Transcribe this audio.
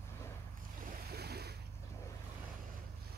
(no speech)